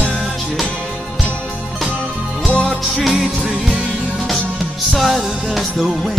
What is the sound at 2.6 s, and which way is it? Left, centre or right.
Music, centre.